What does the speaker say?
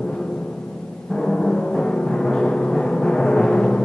(no speech)